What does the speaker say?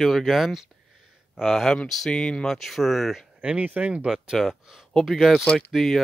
Gun. Haven't seen much for anything, but hope you guys like the